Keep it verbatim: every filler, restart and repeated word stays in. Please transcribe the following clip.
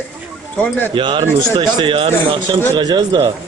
Tornet Yarın usta işte yarın akşam çıkacağız da.